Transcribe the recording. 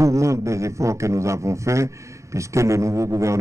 Des efforts que nous avons faits, puisque le nouveau gouvernement.